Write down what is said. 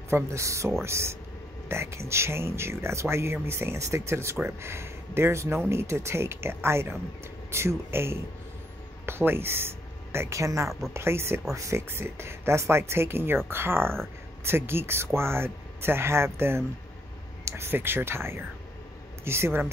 From the source that can change you. That's why you hear me saying stick to the script. There's no need to take an item to a place that cannot replace it or fix it. That's like taking your car to Geek Squad to have them fix your tire. You see what I'm